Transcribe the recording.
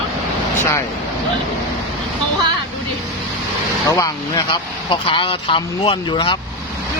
ใช่ เพราะว่าดูดิ ระหว่างเนี่ยครับพ่อค้าก็ทำง่วนอยู่นะครับ